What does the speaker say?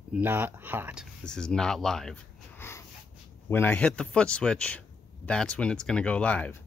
Not hot. This is not live. When I hit the foot switch, that's when it's going to go live.